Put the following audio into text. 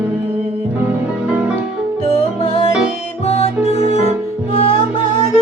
তোমারই মতো আমার।